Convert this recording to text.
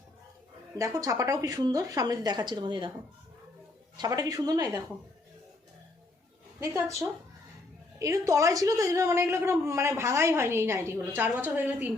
দেখো ছাপাটাও কি সুন্দর, সামনে দিয়ে দেখাচ্ছি তোমাদের, দেখো ছাপাটা কি সুন্দর নয়, দেখো দেখতে পাচ্ছ? এগুলো তলায় ছিল তো, এই জন্য মানে এগুলো কোনো মানে ভাঙাই হয়নি এই নাইটিগুলো, 4 বছর হয়ে গেলে 3।